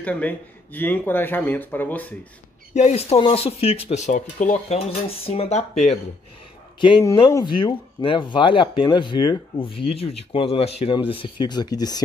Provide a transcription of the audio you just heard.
Também de encorajamento para vocês. E aí está o nosso ficus, pessoal, que colocamos em cima da pedra. Quem não viu, né, vale a pena ver o vídeo de quando nós tiramos esse ficus aqui de cima.